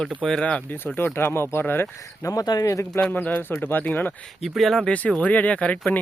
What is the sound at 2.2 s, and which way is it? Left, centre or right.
Speech, left.